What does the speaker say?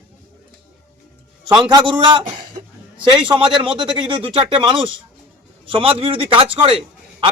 সংখ্যাগুরুরা সেই সমাজের মধ্যে থেকে যদি দু চারটে মানুষ সমাজ বিরোধী কাজ করে।